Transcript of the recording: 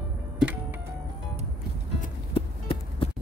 (no speech)